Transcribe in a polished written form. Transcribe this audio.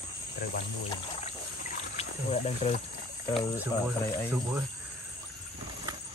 ត្រូវបានមួយមួយអត់ដឹងត្រូវត្រីអី។